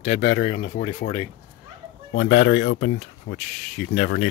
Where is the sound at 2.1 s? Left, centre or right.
Left.